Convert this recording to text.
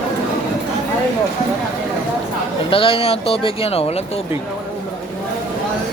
Dagdagan nyo ang tubig yan, oh. Walang tubig.